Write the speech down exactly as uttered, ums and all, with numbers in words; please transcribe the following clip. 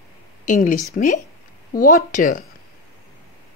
English में water.